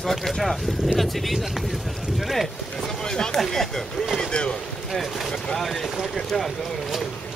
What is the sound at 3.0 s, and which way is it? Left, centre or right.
Speech, centre.